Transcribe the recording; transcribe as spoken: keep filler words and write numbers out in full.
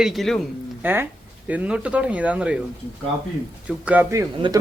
കഴിക്കലും ഏ എന്നിട്ട് തുടങ്ങിയതാന്നറിയോ? ചുക്കാപ്പിയും. ചുക്കാപ്പിയും. എന്നിട്ട്.